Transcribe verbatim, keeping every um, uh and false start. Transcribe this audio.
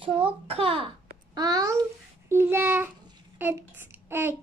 Soka, al ile et, ek.